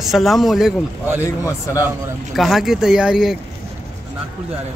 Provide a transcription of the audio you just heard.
अस्सलाम वालेकुम। वालेकुम अस्सलाम। कहाँ की तैयारी है? नागपुर जा रहे हैं।